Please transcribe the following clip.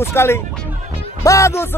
Sekali. Bagus.